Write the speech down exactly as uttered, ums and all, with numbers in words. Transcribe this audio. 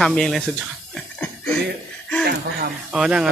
ทำเองเลยสุดยอด ตัวนี้จ้างเขาทำ อ๋อจ้าง